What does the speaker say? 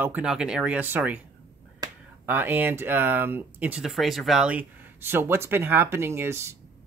Okanagan area, sorry, and into the Fraser Valley. So what's been happening is